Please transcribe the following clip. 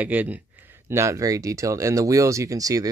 Not very detailed. And the wheels, you can see there's